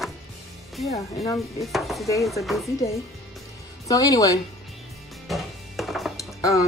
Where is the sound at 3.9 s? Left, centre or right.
Centre.